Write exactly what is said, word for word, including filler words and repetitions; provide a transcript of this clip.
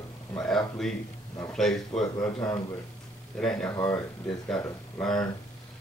I'm an athlete. I play sports all the time, but it ain't that hard. You just gotta learn.